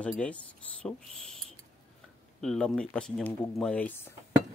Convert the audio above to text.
So guys, sus. Lami pa sa inyong gugma, guys.